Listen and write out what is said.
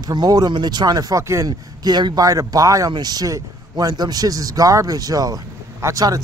Promote them and they trying to fucking get everybody to buy them and shit when them shits is garbage, yo. I try to